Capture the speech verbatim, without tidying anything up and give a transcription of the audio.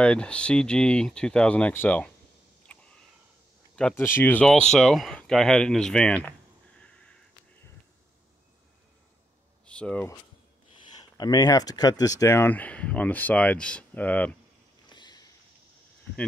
C G two thousand X L. Got this used also. Guy had it in his van. So I may have to cut this down on the sides uh, in